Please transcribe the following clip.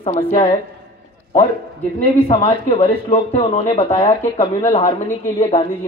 समस्या है। और जितने भी समाज के वरिष्ठ लोग थे, उन्होंने बताया कि कम्युनल हार्मनी के लिए गांधी जी।